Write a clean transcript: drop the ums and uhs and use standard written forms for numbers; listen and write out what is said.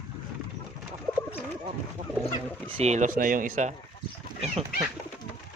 Silos na yung isa.